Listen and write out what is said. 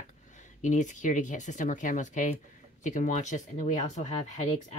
You need a security system or cameras, okay? So you can watch this. And then we also have headaches.